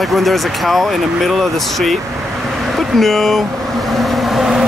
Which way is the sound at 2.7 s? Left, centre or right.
Centre.